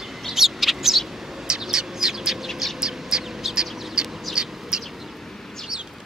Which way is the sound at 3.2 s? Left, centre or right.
Centre.